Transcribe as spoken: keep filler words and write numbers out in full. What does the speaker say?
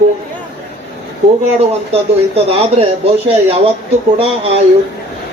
ಕೂಗಾಡುವಂಥದ್ದು ಇಂಥದ್ದಾದರೆ ಬಹುಶಃ ಯಾವತ್ತೂ ಕೂಡ ಆ.